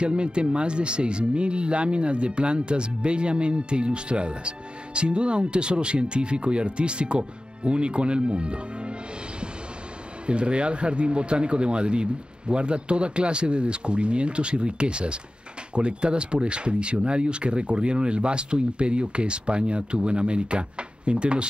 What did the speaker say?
Más de 6.000 láminas de plantas bellamente ilustradas. Sin duda un tesoro científico y artístico único en el mundo. El Real Jardín Botánico de Madrid guarda toda clase de descubrimientos y riquezas colectadas por expedicionarios que recorrieron el vasto imperio que España tuvo en América entre los